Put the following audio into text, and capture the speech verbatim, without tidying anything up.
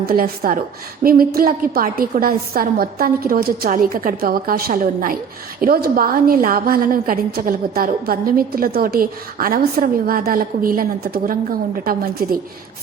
గంతులేస్తారు. మీ మిత్రులకి పార్టీ కూడా ఇస్తారు. మొత్తానికి రోజు జాలీగా గడిపే అవకాశాలు ఉన్నాయి. ఈరోజు బాగానే లాభాలను గడించగలుగుతారు. బంధుమిత్రులతోటి అనవసర వివాదాలకు వీలైనంత దూరంగా ఉండటం మంచిది.